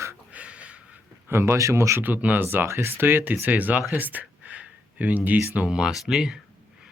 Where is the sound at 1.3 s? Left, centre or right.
Right.